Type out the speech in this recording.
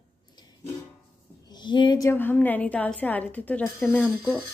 ये जब हम नैनीताल से आ रहे थे तो रास्ते में हमको